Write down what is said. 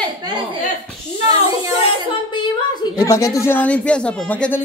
Espérese. No, ustedes son vivas. ¿Y para qué te hicieron la limpieza, pues? ¿Para qué te